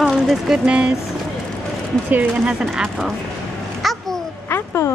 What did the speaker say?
All of this goodness. And Tyrian has an apple. Apple. Apple.